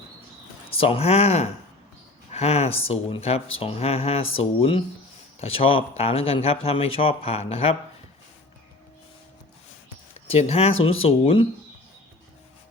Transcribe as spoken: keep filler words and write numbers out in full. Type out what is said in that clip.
สองห้า ห้าศูนย์ครับสองห้าห้าศูนย์ถ้าชอบตามแล้วกันครับ ถ้าไม่ชอบผ่านนะครับ เจ็ดห้าศูนย์ศูนย์